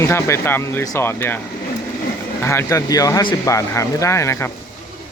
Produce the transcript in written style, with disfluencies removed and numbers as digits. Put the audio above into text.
ถ้าไปตามรีสอร์ทเนี่ย อาหารจานเดียว 50 บาทหาไม่ได้นะครับ